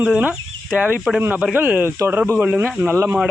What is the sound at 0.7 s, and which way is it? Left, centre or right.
Speech, centre.